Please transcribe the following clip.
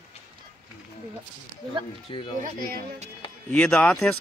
ये दांत है।